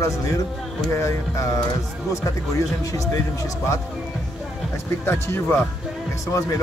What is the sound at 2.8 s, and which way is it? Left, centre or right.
Speech, left.